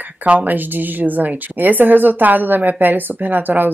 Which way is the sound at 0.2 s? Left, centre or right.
Right.